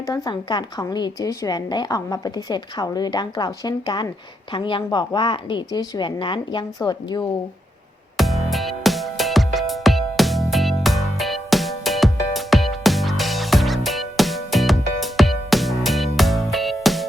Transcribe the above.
ต้นสังกัดของหลี่จือเฉวียนได้ออกมาปฏิเสธข่าวลือดังกล่าวเช่นกัน ทั้งยังบอกว่าหลี่จือเฉวียนนั้นยังโสดอยู่